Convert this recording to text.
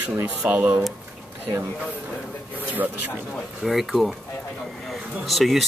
Actually follow him throughout the screen. Very cool. So you